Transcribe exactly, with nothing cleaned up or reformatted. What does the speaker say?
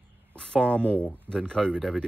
Far more than COVID ever did.